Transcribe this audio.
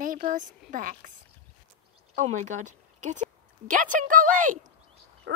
Neighbors' backs. Oh my god. Getting away!